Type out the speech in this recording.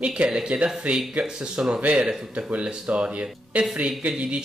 Michele chiede a Frigg se sono vere tutte quelle storie e Frigg gli dice